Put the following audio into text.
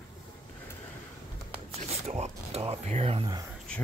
Just go up top here on the chair.